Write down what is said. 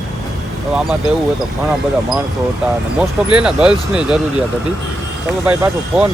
તો આમાં તો એવું હોય તો ઘણા બધા માણસો હતા અને મોસ્ટ ઓફલી એના ગર્લ્સની જરૂરિયાત હતી. તો ભાઈ પાછું ફોન.